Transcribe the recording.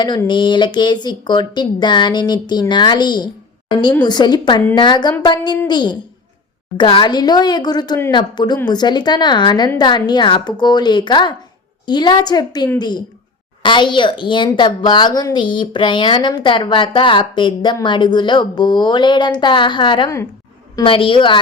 నేలకేసి కొట్టి దానిని తినాలి అని ముసలి పన్నాగం పన్నింది. గాలిలో ఎగురుతున్నప్పుడు ముసలి తన ఆనందాన్ని ఆపుకోలేక ఇలా చెప్పింది. అయ్యో, ఎంత బాగుంది ఈ ప్రయాణం! తర్వాత ఆ పెద్ద మడుగులో బోలెడంత ఆహారం మరియు.